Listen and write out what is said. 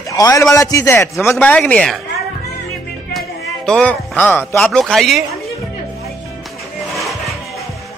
Oil वाला चीज है, समझ में आया कि नहीं आया? तो हाँ, तो आप लोग खाइए।